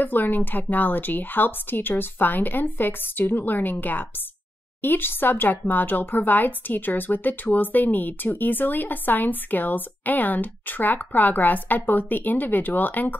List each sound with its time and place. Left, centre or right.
0.0 s speech: left